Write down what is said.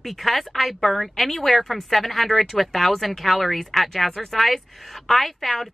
Because I burn anywhere from 700 to 1,000 calories at Jazzercise, I found